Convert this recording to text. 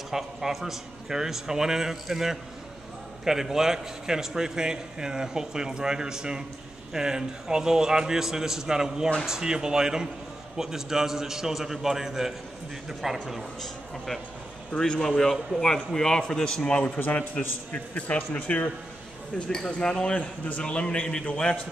Coffers, carries. I went in there, got a black can of spray paint, and hopefully it'll dry here soon. And although obviously this is not a warrantyable item, what this does is it shows everybody that the product really works. Okay. The reason why we offer this and why we present it to your customers here is because not only does it eliminate you need to wax the